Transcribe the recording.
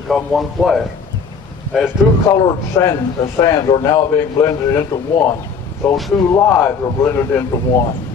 Become one flesh. As two colored sands are now being blended into one, so two lives are blended into one.